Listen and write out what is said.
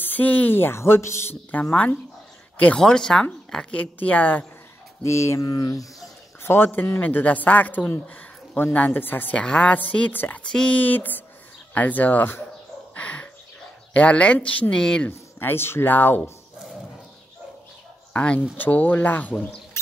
Sehr hübsch, der Mann. Gehorsam. Er gibt dir die Pfoten, wenn du das sagst, und dann du sagst, ja, sitz, er sitzt. Also, er lernt schnell, er ist schlau. Ein toller Hund.